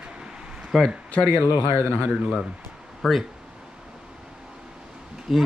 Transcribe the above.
Go ahead, try to get a little higher than 111. Hurry. You